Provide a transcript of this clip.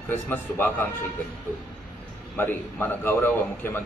Christmas శుభాకాంక్షలు తెలుపుతూ మరి మన గౌరవ ముఖ్యమంత్రి.